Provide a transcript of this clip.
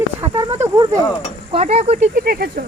ছাতার মতো ঘুরবে। ক টাকা করে টিকিট রেখেছো?